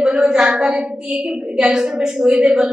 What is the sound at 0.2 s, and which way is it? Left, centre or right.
A woman's voice, centre.